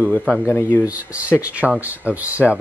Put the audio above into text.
If I'm going to use 6 chunks of 7.